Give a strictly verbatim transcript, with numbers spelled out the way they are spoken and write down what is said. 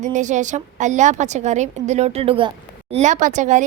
ഇതിന് ശേഷം എല്ലാ പച്ചക്കറിയും ഇതിലോട്ടിടുക. എല്ലാ പച്ചക്കറിയും.